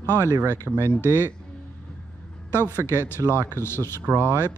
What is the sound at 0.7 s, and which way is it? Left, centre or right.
Speech, right.